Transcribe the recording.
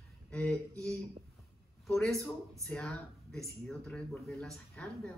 Y por eso se ha decidido otra vez volverla a sacar de